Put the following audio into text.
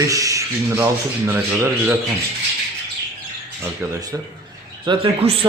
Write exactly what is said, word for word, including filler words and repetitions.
beş bin lira, altı bin lira kadar bir rakam arkadaşlar. Zaten kuş.